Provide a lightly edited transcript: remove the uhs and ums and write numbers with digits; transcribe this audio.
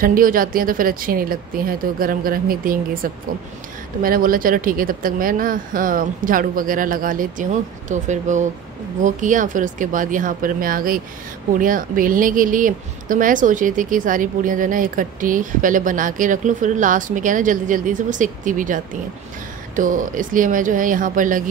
ठंडी हो जाती हैं तो फिर अच्छी नहीं लगती हैं, तो गरम गरम ही देंगे सबको। तो मैंने बोला चलो ठीक है, तब तक मैं ना झाड़ू वगैरह लगा लेती हूँ। तो फिर वो किया। फिर उसके बाद यहाँ पर मैं आ गई पूड़ियाँ बेलने के लिए। तो मैं सोच रही थी कि सारी पूड़ियाँ जो है ना इकट्ठी पहले बना के रख लूँ, फिर लास्ट में क्या है ना जल्दी जल्दी से वो सिकती भी जाती हैं, तो इसलिए मैं जो है यहाँ पर लगी।